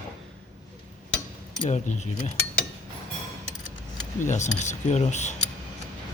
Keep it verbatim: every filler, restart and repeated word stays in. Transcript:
Gördüğünüz gibi vidasını sıkıyoruz.